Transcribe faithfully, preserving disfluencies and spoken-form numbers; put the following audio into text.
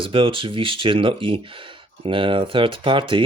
S B oczywiście, no i e, third party.